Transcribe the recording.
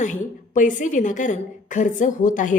नाही, पैसे विनाकारण खर्च होत आहेत.